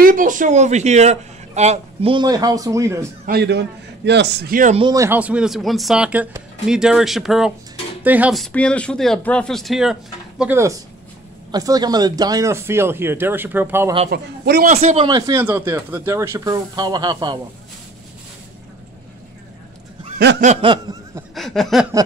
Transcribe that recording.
People show over here at Moonlight House of Wieners. How you doing? Yes, here, Moonlight House of Wieners at Woonsocket. Me, Derek Shapiro. They have Spanish food. They have breakfast here. Look at this. I feel like I'm at a diner feel here. Derek Shapiro Power Half Hour. What do you want to say about my fans out there for the Derek Shapiro Power Half Hour?